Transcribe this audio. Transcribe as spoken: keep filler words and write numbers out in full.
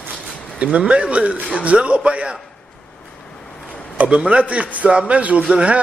און ממילא איז זה לא בעיה. אבער מען רעדט יעצט א מענטש וואס דער.